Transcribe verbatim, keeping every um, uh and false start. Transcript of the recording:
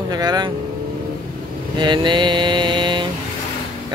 Sekarang ini.